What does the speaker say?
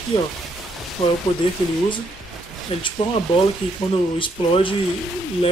Aqui, ó, qual é o poder que ele usa. Ele tipo é uma bola que quando explode.